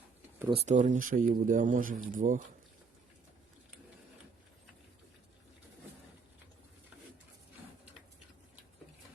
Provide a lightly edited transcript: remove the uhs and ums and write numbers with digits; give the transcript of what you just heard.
Просторніше її буде, а може вдвох.